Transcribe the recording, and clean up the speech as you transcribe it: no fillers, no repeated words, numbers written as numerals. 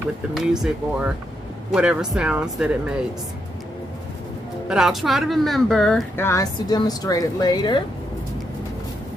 With the music or whatever sounds that it makes. But I'll try to remember, guys, to demonstrate it later.